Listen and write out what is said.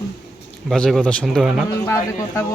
বাজে কথা শুনতে হয় না? বাজে কথা।